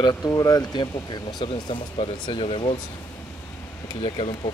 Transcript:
Temperatura, el tiempo que nosotros necesitamos para el sello de bolsa. Aquí ya quedó un poco.